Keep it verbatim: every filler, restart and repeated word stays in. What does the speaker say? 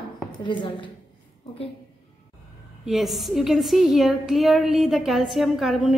Result. Okay. Yes, you can see here clearly the calcium carbonate.